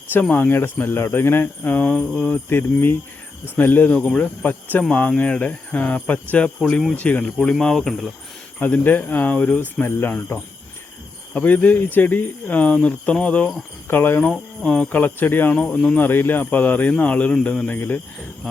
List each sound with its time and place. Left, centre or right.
0.1 s speech: left
3.9 s speech: centre
7.3 s speech: centre
8.5 s speech: left
9.8 s speech: left
13.8 s speech: left
14.3 s speech: centre
15.0 s speech: left
15.5 s speech: centre
16.0 s speech: left
17.7 s speech: left